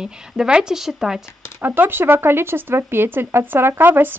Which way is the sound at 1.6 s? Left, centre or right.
Right.